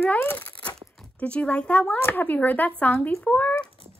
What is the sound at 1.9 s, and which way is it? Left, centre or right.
Speech, left.